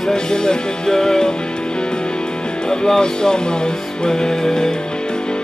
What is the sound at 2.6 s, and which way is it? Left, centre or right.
Music, centre.